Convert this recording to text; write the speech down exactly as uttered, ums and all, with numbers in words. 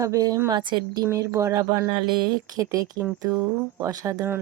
তবে মাছের ডিমের বড়া বানালে খেতে কিন্তু অসাধারণ।